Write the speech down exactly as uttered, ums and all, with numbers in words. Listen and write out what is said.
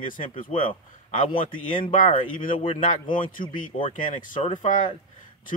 This hemp as well. I want the end buyer, even though we're not going to be organic certified, to